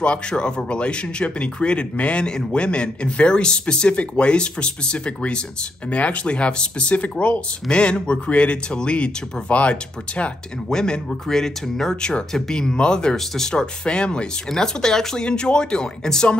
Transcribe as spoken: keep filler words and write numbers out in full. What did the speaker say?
Structure of a relationship, and he created men and women in very specific ways for specific reasons. And they actually have specific roles. Men were created to lead, to provide, to protect, and women were created to nurture, to be mothers, to start families. And that's what they actually enjoy doing. And some